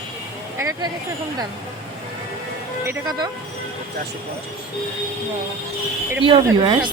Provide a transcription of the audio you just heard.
এক একটা এক এক রকম দাম। এটা কত? 450। প্রিয় এটা পড়ে যাবে। ভিউয়ার্স।